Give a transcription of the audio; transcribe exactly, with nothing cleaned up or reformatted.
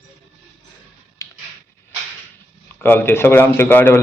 काल ते सगळे आमच्या गाड्यावाले.